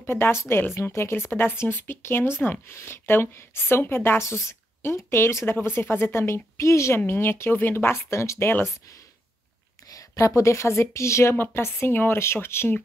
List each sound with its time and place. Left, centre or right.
0.0 s a woman's voice: left
9.8 s a woman's voice: left